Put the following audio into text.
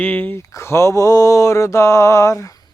খবরদার।